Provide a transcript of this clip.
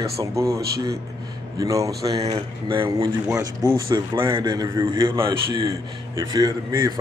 Some bullshit. You know what I'm saying? Now, when you watch Boosie Vlad interview, he like, shit, if you're to me, if